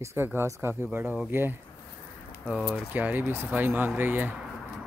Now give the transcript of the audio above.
इसका घास काफ़ी बड़ा हो गया है और क्यारी भी सफाई मांग रही है।